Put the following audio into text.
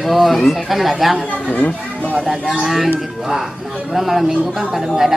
Saya kan dagang, bawa dagangan gitu. Nah, kebetulan malam minggu kan pada nggak ada.